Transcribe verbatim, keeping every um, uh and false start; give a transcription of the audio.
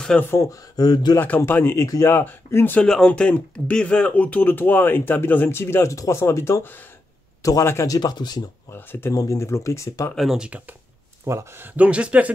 Fin fond euh, de la campagne et qu'il y a une seule antenne B vingt autour de toi et que tu habites dans un petit village de trois cents habitants, tu auras la quatre G partout sinon. Voilà, c'est tellement bien développé que c'est pas un handicap. Voilà. Donc j'espère que cette